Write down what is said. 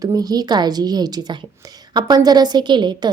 तुम्ही ही काळजी घ्यायचीच आहे. आपण जर असे केले तर.